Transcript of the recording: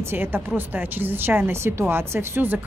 Это просто чрезвычайная ситуация. Все закрыто.